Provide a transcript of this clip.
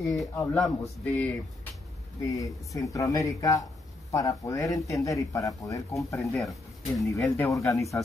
Hablamos de Centroamérica, para poder entender y para poder comprender el nivel de organización.